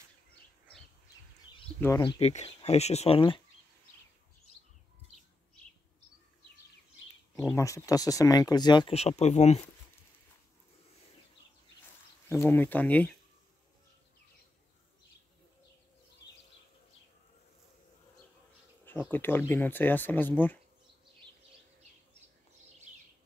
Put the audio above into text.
Doar un pic. Hai și soarele. Vom aștepta să se mai încălzească și apoi ne vom uita în ei. Și câte o albinuță iasă la zbor.